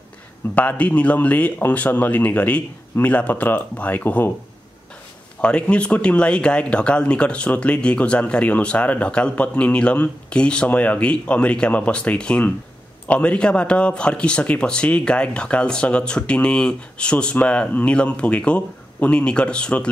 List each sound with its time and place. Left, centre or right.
0.6 s speech: centre
5.4 s speech: centre